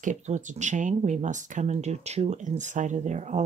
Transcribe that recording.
Skipped with the chain, we must come and do 2 inside of there.